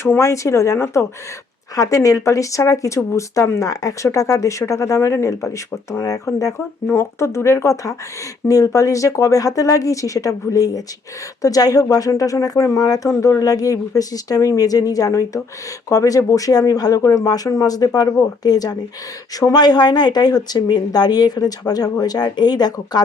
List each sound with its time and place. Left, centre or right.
0.0 s speech: left
6.9 s speech: left